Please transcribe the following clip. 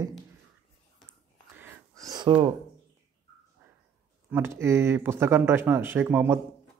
So మరి ఈ పుస్తకాన్ని రాసిన షేక్ మహమ్మద్.